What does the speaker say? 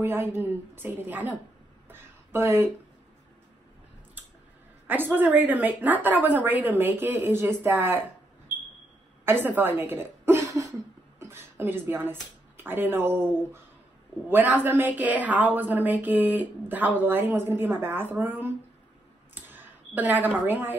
Y'all even say anything, I know. But I just wasn't ready to make, not that I wasn't ready to make it, it's just that I just didn't feel like making it. Let me just be honest. I didn't know when I was gonna make it, how I was gonna make it, how the lighting was gonna be in my bathroom. But then I got my ring light.